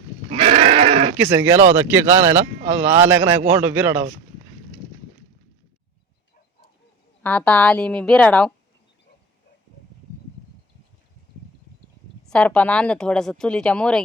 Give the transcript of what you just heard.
किसन गेला होता केक आणायला, अजून आला का नाही कोण बिराडावर. आता आली मी बिराडाव. सरपण आणलं थोडंसं चुलीच्या मोरे.